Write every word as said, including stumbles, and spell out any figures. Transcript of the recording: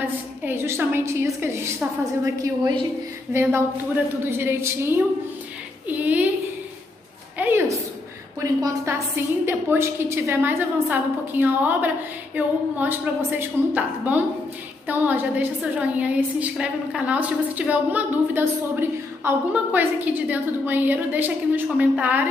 Mas é justamente isso que a gente está fazendo aqui hoje, vendo a altura tudo direitinho. E é isso. Por enquanto tá assim, depois que tiver mais avançado um pouquinho a obra, eu mostro pra vocês como tá, tá bom? Então, ó, já deixa seu joinha aí, se inscreve no canal. Se você tiver alguma dúvida sobre alguma coisa aqui de dentro do banheiro, deixa aqui nos comentários.